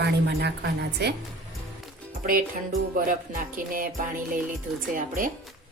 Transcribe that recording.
પાણીમાં નાખવાના છે. આપણે ઠંડુ બરફ નાખીને પાણી લઈ લીધું છે આપણે.